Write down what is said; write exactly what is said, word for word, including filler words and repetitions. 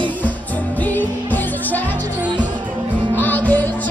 To me is a tragedy. I get a